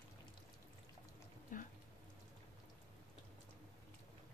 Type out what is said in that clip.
Yeah.